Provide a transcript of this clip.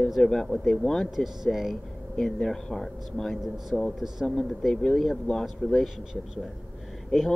Or about what they want to say in their hearts, minds, and soul to someone that they really have lost relationships with. A